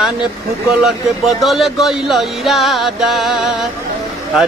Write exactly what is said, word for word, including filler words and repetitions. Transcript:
आने फूकल के बदल गईल इरादा।